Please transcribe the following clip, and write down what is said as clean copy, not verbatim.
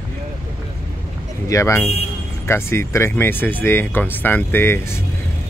Ya van casi 3 meses de constantes.